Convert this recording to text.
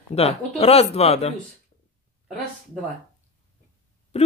Да. Так, отут Раз, два, да. Плюс. Раз, два.